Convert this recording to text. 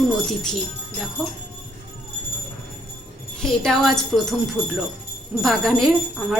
অতিথি, দেখো এটাও আজ প্রথম ফুটলো বাগানের আমার।